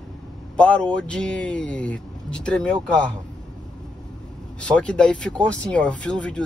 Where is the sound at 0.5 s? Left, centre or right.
Centre.